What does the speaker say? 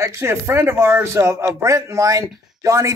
Actually, a friend of ours, of Brent and mine, Johnny.